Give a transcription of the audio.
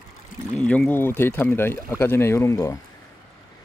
이 연구 데이터입니다. 아까 전에 이런 거.